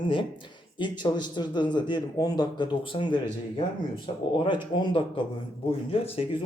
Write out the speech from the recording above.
İlk çalıştırdığınızda diyelim 10 dakika 90 dereceye gelmiyorsa o araç 10 dakika boyunca 8.